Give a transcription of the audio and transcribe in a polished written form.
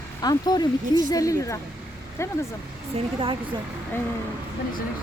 Antoryum 250 lira. Değil mi kızım? Seninki daha güzel. Evet.